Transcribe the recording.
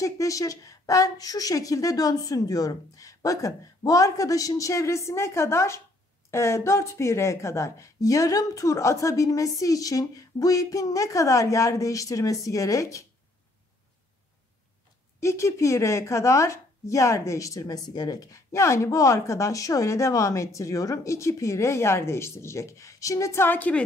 Gerçekleşir. Ben şu şekilde dönsün diyorum. Bakın bu arkadaşın çevresi ne kadar? 4 pi r kadar. Yarım tur atabilmesi için bu ipin ne kadar yer değiştirmesi gerek? 2 pi r kadar yer değiştirmesi gerek. Yani bu arkadaş şöyle devam ettiriyorum. 2 pi r yer değiştirecek. Şimdi takip